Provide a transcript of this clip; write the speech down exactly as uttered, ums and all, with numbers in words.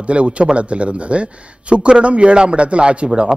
உச்சபலத்தில் இருந்தது. சுக்கிரனும் ஏழாம் இடத்தில் ஆட்சி பெறும்.